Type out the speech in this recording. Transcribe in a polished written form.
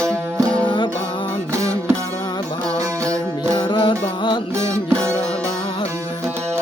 Yaralandım, yaralandım, yaralandım, yaralandım.